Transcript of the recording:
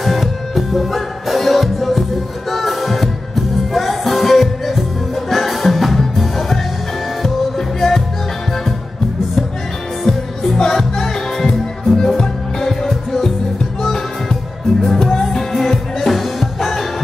48 segundos, después si quieres me matas. Todo quieto, se me espanta. 48 segundos, después si quieres me matas.